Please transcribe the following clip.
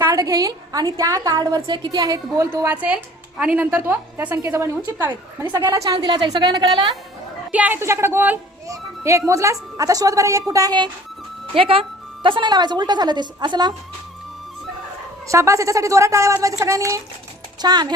Card घेईल आणि त्या कार्डवरचे किती आहेत गोल तो वाचेल आणि नंतर तो त्या संख्येजवळ नेऊन चिपकावेल. म्हणजे सगळ्याला चान्स दिला जाईल. सगळ्यांना कळालं? किती आहे तुझ्याकडे गोल? एक. मोजलास? आता शोध बरं, एक कुठं आहे? हे का? तसं नाही लावायचं, उलट झालं ते. असं लाव. शाबास. याच्यासाठी जोरात टाळ्या वाजवायच्या सगळ्यांनी. छान.